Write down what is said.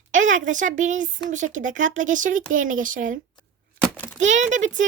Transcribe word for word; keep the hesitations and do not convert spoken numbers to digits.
Evet arkadaşlar, birincisini bu şekilde kağıtla geçirdik. Diğerine geçirelim. Diğerini de bitirdik.